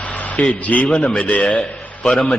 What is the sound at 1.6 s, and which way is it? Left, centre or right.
Speech, left.